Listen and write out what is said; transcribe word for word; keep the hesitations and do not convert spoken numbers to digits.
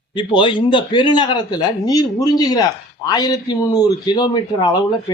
இப்போ இந்த பெருநகரத்துல நீர் உறிஞ்சுகிற ஆயிரத்தி முந்நூறு கிலோமீட்டர் அளவுல.